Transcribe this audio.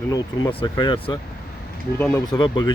Yerine oturmazsa, kayarsa buradan da bu sefer bagaj.